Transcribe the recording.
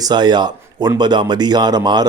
ஏசாயா 9ஆம் அதிகாரம் 6.